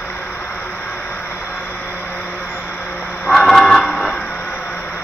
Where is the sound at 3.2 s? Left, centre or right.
Centre.